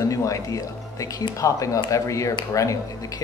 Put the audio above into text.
A new idea. They keep popping up every year perennially.